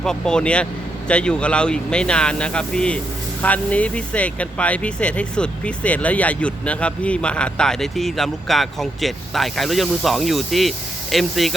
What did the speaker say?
เพราะโปรเนี้ยจะอยู่กับเราอีกไม่นานนะครับพี่คันนี้พิเศษกันไปพิเศษให้สุดพิเศษแล้วอย่าหยุดนะครับ พี่มาหาต่ายได้ที่ลำลูกกาคลอง7ต่ายขายรถยนต์มือสองอยู่ที่ MC.